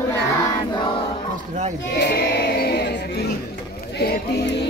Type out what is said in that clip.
First ride. Και.